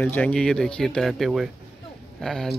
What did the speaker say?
मिल जाएंगे, ये देखिए तैरते हुए। एंड।